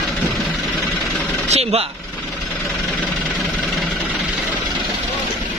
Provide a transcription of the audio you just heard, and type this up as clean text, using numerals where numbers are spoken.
Sik, Mbak.